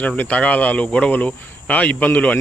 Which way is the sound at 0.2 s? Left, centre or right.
Left.